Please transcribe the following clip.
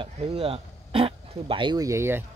Thứ bảy quý vị ơi.